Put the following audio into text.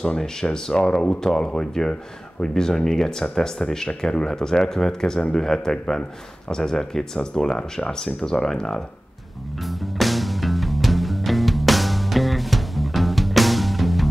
És ez arra utal, hogy bizony még egyszer tesztelésre kerülhet az elkövetkezendő hetekben az 1200 dolláros árszint az aranynál.